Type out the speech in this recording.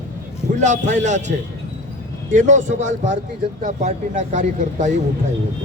ફૂલા phyla છે, એનો સવાલ ભારતીય જનતા પાર્ટીના કાર્યકર્તાએ ઉઠાવ્યો હતો.